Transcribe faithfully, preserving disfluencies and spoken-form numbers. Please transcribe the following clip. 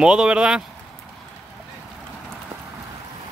Modo, ¿verdad?